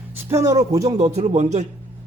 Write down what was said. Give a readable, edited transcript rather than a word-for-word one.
스패너로 고정 너트를 먼저